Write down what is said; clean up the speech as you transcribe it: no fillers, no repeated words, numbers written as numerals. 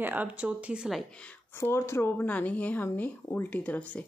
अब चौथी सिलाई, फोर्थ रो बनानी है हमने उल्टी तरफ से।